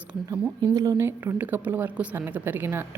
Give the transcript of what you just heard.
చేసుకుంటున్నాము. ఇందులోనే 2 కప్పుల వరకు సన్నగా తరిగిన.